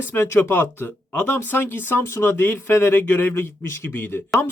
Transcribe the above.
Resmen çöpe attı. Adam sanki Samsun'a değil Fener'e görevli gitmiş gibiydi.